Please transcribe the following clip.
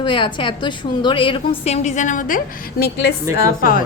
হয়ে আছে, এত সুন্দর। এরকম সেম ডিজাইনের মধ্যে নেকলেস পাওয়া।